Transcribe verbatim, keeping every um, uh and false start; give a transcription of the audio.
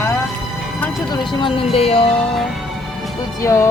상추들을 심었는데요. 이쁘지요?